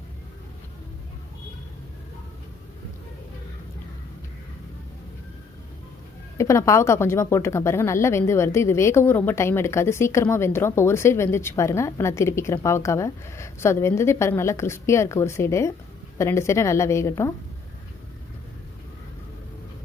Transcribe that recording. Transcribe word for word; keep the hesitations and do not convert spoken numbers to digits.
இப்போ நான் பாவக்காய் கொஞ்சமாக போட்டிருக்கேன் பாருங்கள், நல்லா வெந்து வருது. இது வேகவும் ரொம்ப டைம் எடுக்காது, சீக்கிரமாக வெந்துடும். இப்போ ஒரு சைடு வெந்துருச்சு பாருங்கள். இப்போ நான் திருப்பிக்கிறேன் பாவக்காவை. ஸோ அது வெந்ததே பாருங்கள், நல்லா கிறிஸ்பியாக இருக்குது ஒரு சைடு. இப்போ ரெண்டு சைடும் நல்லா வேகட்டும்.